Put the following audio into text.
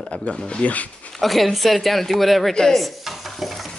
I've got no idea. Okay, then set it down and do whatever it does.